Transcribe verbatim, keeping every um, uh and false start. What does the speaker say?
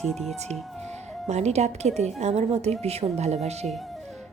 দিয়েছি। মানি ডাব খেতে আমার মতোই ভীষণ ভালোবাসে।